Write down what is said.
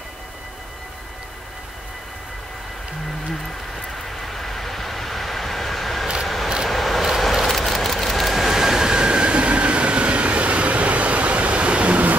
(no speech)